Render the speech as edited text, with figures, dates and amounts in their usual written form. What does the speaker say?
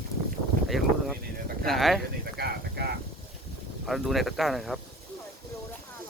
อยากรู้นะครับ นี่ตะกร้า ไหน นี่ตะกร้าตะกร้า เอาดูในตะกร้าหน่อยครับ